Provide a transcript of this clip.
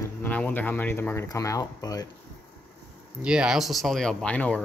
And I wonder how many of them are going to come out, but yeah, I also saw the albino